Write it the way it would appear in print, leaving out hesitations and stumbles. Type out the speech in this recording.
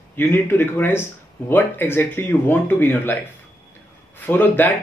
You need to recognize what exactly you want to be in your life. Follow that.